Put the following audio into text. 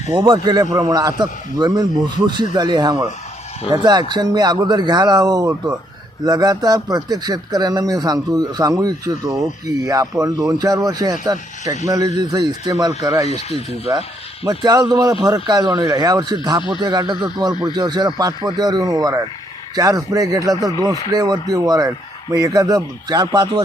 कोबा केल्याप्रमाणे आता जमीन भुसभुशीत झाली. ह्यामुळं ह्याचा ॲक्शन मी अगोदर घ्यायला हवं होतं. लगातार प्रत्येक शेतकऱ्यांना मी सांगू इच्छितो की आपण 2-4 वर्ष ह्याचा टेक्नॉलॉजीचा इस्तेमाल करा STCचा, मग त्यावेळेला तुम्हाला फरक काय जाणवेल. ह्या वर्षी 10 पोते गाठलं तर तुम्हाला पुढच्या वर्षाला 5 पोत्यावर येऊन उभा राहील. 4 स्प्रे घेतला तर 2 स्प्रेवरती उभा राहील. मग एखादं 4-5 वर्ष.